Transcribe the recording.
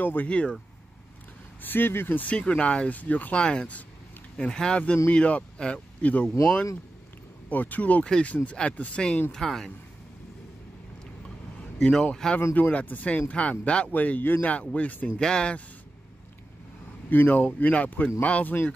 Over here, see if you can synchronize your clients and have them meet up at either one or two locations at the same time. You know, have them do it at the same time. That way you're not wasting gas. You know, you're not putting miles on your